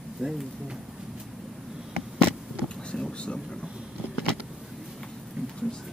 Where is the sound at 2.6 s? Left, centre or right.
Left.